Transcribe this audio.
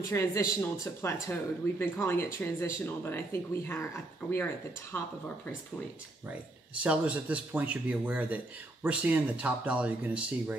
Transitional to plateaued. We've been calling it transitional, but I think we are at the top of our price point. Right. Sellers at this point should be aware that we're seeing the top dollar you're going to see right.